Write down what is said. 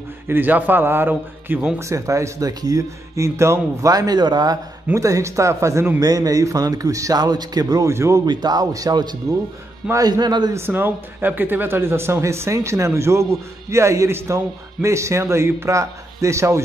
Eles já falaram que vão consertar isso daqui, então vai melhorar. Muita gente tá fazendo meme aí falando que o Charlotte quebrou o jogo e tal, o Charlotte Blue, mas não é nada disso não, é porque teve atualização recente, né, no jogo, e aí eles estão mexendo aí pra deixar o